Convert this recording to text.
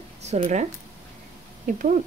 சொல்கிறேன். இப்போது